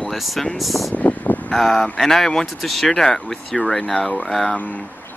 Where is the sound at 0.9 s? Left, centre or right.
Left.